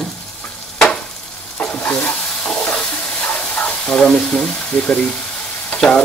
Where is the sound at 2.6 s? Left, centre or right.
Left.